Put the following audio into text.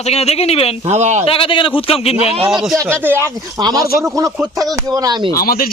কিনা দেখে নিবেন। হ্যাঁ ভাই। টাকা দেখে না খুদকাম কিনবেন। না, না, টাকা দিয়ে আমার গরু কোনো খুঁত থাকলে দিব না আমি। আমাদের।